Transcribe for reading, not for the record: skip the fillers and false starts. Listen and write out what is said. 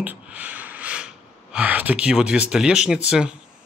Такие вот две столешницы.